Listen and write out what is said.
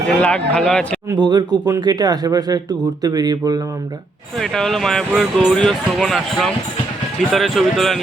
লাক ভালো আছে। ভোগের কুপন কেটে আশেপাশে একটু ঘুরতে বেরিয়ে পড়লাম আমরা। তো এটা হলো মায়াপুরের গৌড়ীয় শ্রবণ আশ্রম। ভিতরে ছবি তোলা।